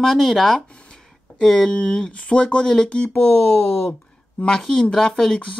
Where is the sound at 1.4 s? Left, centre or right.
Centre.